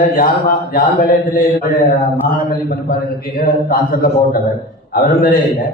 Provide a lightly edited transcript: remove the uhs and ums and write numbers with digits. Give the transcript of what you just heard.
யாழ் வலயத்திலே மாகாண கல்வி பணிப்பாளருக்கு டிரான்ஸ்பர்ல போட்டவர், அவரும் வேற இல்லை.